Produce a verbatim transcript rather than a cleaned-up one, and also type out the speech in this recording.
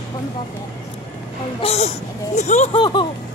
On the bucket. On the bucket. No.